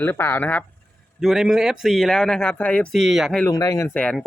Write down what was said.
หรือเปล่านะครับ อยู่ในมือ FC แล้วนะครับ ถ้า FC อยากให้ลุงได้เงินแสน